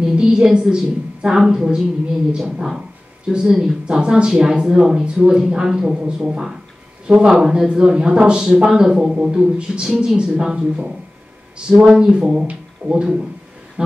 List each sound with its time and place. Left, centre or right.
0.0 s speech: centre
11.8 s speech: centre
13.8 s music: centre